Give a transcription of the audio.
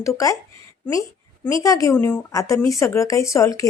तो काय, मी का घेऊन येऊ? आता मी सगळं काही सॉल्व केलं.